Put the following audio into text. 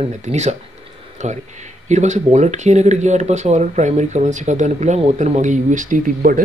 නැති නිසා. හරි. ඊට පස්සේ වොලට් කියන එකට ගියාට පස්සේ ඔයාලට ප්‍රයිමරි කරන්සි එකක් දාන්න පුළුවන්. ඔතන මගේ USD තිබ්බට.